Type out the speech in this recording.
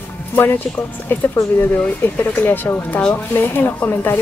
Bueno chicos, este fue el video de hoy, espero que les haya gustado. Me dejen en los comentarios.